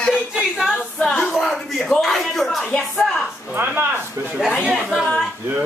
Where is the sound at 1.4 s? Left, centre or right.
Centre.